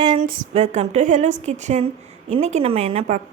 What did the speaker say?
Friends, welcome to Hello's Kitchen. இன்றைக்கி நம்ம என்ன பார்க்க